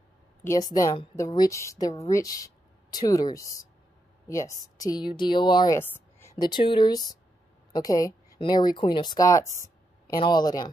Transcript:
Yes, them. The rich Tudors. Yes, Tudors. The Tudors, okay, Mary Queen of Scots, and all of them.